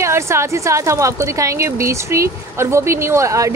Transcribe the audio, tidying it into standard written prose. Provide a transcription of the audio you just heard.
और साथ ही साथ हम आपको दिखाएंगे बीच ट्री, और वो भी न्यू।